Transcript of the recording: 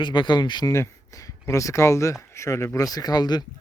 Bakalım şimdi. Burası kaldı. Şöyle burası kaldı.